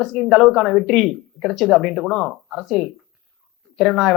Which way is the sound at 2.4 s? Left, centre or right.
Centre.